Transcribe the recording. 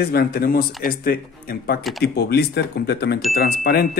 Vean, tenemos este empaque tipo blister completamente transparente.